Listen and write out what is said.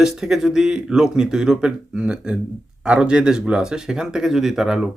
দেশ থেকে যদি লোক নিত, ইউরোপের আরও যে দেশগুলো আছে সেখান থেকে যদি তারা লোক